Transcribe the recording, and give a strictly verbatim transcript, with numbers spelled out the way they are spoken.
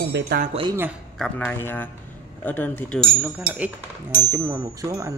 Beta của Ý nha. Cặp này ở trên thị trường thì nó khá là ít, chung là một số anh.